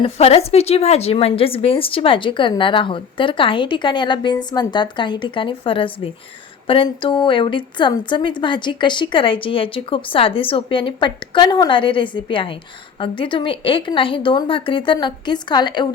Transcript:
फरसबीची भाजी म्हणजेच बीन्सची भाजी करणार आहोत. तर काही ठिकाणी याला बीन्स म्हणतात, काही ठिकाणी फरसबी. परंतु एवढी चमचमीत भाजी कशी करायची याची खूप साधी, सोपी आणि पटकन होणारी रेसिपी आहे. अगदी तुम्ही एक नाही दोन भाकरी तर नक्कीच खाल. एवढी.